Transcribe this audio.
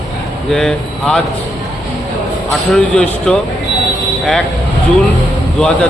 যে আজ 18ই জ্যৈষ্ঠ 1 জুন 2000।